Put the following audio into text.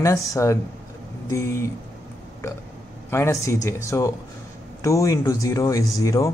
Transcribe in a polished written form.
Minus cj. So 2 into 0 is 0.